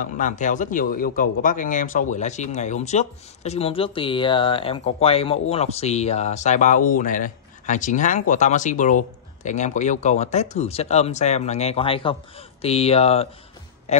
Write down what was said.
Làm theo rất nhiều yêu cầu của bác anh em sau buổi livestream ngày hôm trước. Livestream hôm trước thì em có quay mẫu lọc xì size 3U này đây, hàng chính hãng của Tamashii Pro. Thì anh em có yêu cầu là test thử chất âm xem là nghe có hay không. Thì em